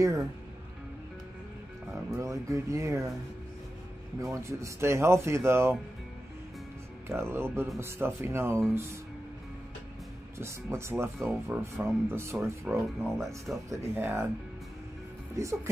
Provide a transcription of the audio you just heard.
Year. A really good year. We want you to stay healthy though. Got a little bit of a stuffy nose. Just what's left over from the sore throat and all that stuff that he had. But he's okay.